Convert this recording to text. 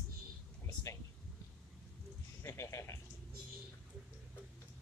I'm a snake.